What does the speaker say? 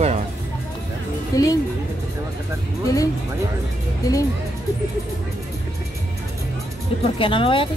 Bueno. Tilín. Tilín. Tilín. ¿Y por qué no me voy a